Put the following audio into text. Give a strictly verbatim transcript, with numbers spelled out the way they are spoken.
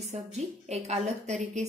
सब्जी एक अलग तरीके।